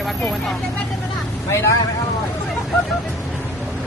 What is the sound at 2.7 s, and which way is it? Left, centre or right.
Speech, centre.